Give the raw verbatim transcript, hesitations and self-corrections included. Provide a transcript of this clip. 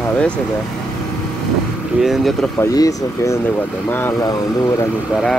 A veces, ¿verdad? Que vienen de otros países, que vienen de Guatemala, Honduras, Nicaragua.